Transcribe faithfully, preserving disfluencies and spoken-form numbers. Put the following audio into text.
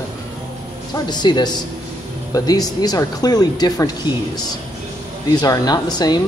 It's hard to see this, but these, these are clearly different keys. These are not the same.